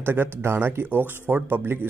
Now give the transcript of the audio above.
अंतर्गत ढाणा की Oxford public.